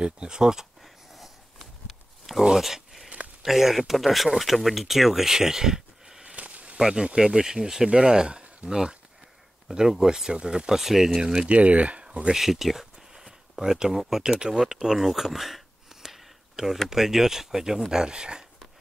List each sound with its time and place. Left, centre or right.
0.0 s speech: right
0.8 s a sound: centre
2.4 s speech: centre
6.2 s a sound: right
6.8 s speech: right
10.8 s speech: centre
11.4 s speech: right
12.4 s speech: centre
13.1 s a sound: centre
16.9 s speech: centre